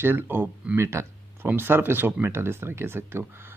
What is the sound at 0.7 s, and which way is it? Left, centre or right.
Speech, right.